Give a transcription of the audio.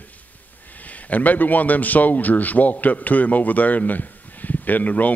And maybe one of them soldiers walked up to him over there in the Roman.